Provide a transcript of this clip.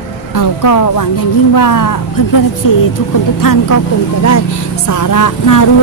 เราก็หวังอย่างยิ่งว่าเพื่อนๆ FC ทุกคนทุกท่านก็คงจะได้สาระน่ารู้